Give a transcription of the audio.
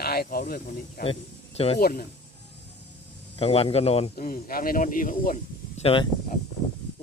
อายเขาด้วยคนนี้ครับ ใช่ไหม อ้วนนะ กลางวันก็นอน กลางในนอนดีมันอ้วน ใช่ไหม ครับ